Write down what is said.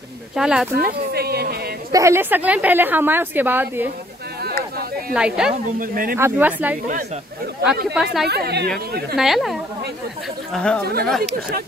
क्या लाया तुमने? पहले सकलेन, पहले हम आए, उसके बाद ये लाइटर। आपके पास लाइटर? आपके पास लाइटर नया लाया?